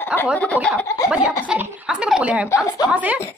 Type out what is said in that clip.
अब और कुछ हो गया, बच गया कुछ से। हंसने को बोले हैं, हम कहाँ से।